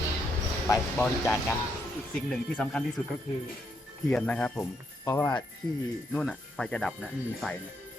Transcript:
ไปบริจาคกัน อีกสิ่งหนึ่งที่สำคัญที่สุดก็คือเทียนนะครับผม เพราะว่าที่นู่นอ่ะไฟจะดับนะไม่มีไฟนะ